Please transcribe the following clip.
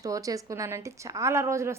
Store చేసుకున్నానంటే చాలా రోజులు.